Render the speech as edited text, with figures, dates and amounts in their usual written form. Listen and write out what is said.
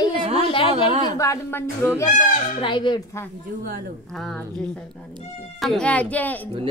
School है यही, फिर बाद में मंजूर हो गया तो प्राइवेट था। हाँ, सरकारी।